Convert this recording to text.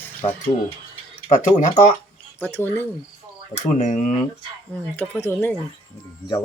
ปลาทู ปลาทูหยังเกาะ ปลาทูนึ่ง ปลาทูนึ่ง กับปลาทูนึ่ง อย่า